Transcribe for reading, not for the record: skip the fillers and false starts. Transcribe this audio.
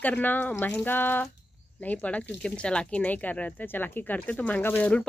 करना महंगा नहीं पड़ा क्योंकि हम चालाकी नहीं कर रहे थे। चालाकी करते तो महंगा जरूर।